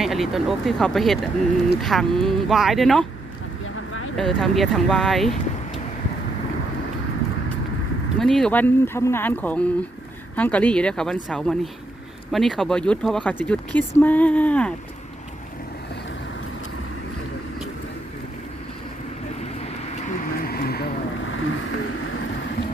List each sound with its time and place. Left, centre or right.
0.0 s speech: centre
4.2 s speech: centre
8.2 s speech: centre
20.4 s vehicle: left